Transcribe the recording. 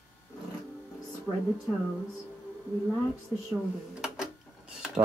Spread the toes, relax the shoulders. Stop.